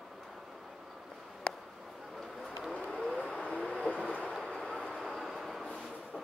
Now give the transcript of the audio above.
(no speech)